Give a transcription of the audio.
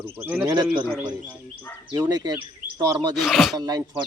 પડશે, મહેનત કરવી પડે છે. એવું નહીં કે સ્ટોરમાં જઈને બોટલ લાઈન.